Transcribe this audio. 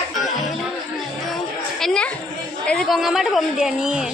என்ன எதுக்கு உங்க அம்மாட்ட போக முடியா நீ?